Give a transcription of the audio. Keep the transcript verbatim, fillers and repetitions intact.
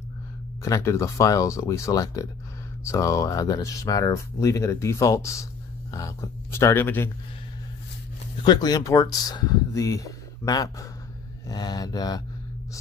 connected to the files that we selected. So uh, then it's just a matter of leaving it at defaults, uh, start imaging. It quickly imports the map and uh,